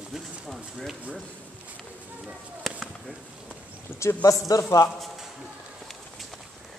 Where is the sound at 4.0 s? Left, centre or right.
Left.